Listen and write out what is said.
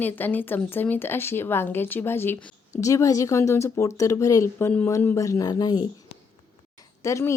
आणि चमचमीत अशी वांग्याची भाजी, जी भाजी खाऊन तुमचं पोट तर भरेल पण मन भरणार नाही. तर मी.